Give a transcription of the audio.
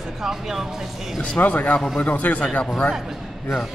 The coffee, I don't taste anything. It smells like apple, but it don't taste like apple, right? Exactly. Yeah.